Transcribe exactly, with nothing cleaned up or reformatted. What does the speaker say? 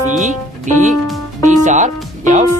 C D D sharp F.